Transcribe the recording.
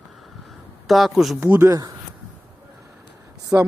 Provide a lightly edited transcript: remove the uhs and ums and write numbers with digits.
Також буде сам.